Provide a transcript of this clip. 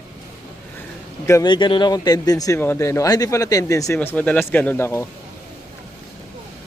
May ganun akong tendency, mga dre, no? Ah, hindi pala tendency, mas madalas ganun ako.